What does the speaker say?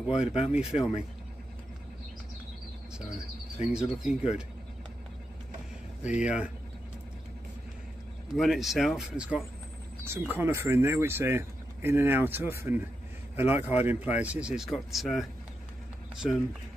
Worried about me filming. So things are looking good. The run itself has got some conifer in there which they're in and out of, and they like hiding places. It's got some